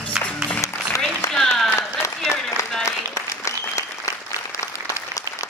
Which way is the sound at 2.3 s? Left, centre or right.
Left.